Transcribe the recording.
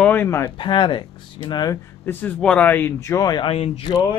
My Patex, you know, this is what I enjoy. I enjoy